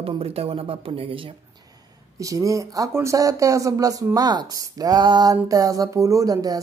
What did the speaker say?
Pemberitahuan apapun ya guys ya. Di sini akun saya TH11 Max dan TH10 dan TH.